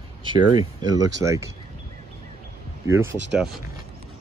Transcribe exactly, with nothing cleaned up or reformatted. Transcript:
Cherry, it looks like. Beautiful stuff.